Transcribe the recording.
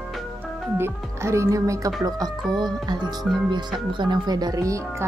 Hari ini makeup look aku, alisnya biasa, bukan yang feathery.